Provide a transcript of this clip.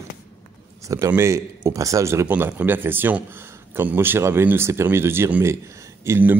Ça permet au passage de répondre à la première question. Quand Moshe Rabbeinu s'est permis de dire, mais il ne